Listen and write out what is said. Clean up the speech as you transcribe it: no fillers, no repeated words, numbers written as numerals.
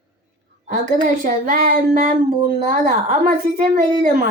Arkadaşlar vermem bunlara ama size veririm.